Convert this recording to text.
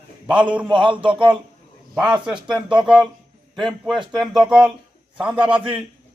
বালুর মহল দখল, bus stand দখল, টেম্পো স্ট্যান্ড দখল, চাঁদাবাজি।